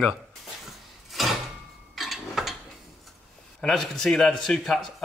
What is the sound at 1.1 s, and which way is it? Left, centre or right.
Door, centre.